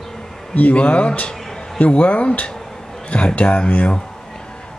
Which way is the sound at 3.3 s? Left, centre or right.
Left.